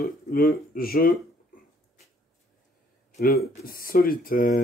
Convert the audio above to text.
Le jeu, le solitaire.